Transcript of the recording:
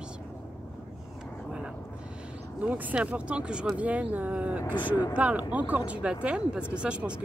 Voilà. Donc c'est important que je revienne, que je parle encore du baptême, parce que ça, je pense que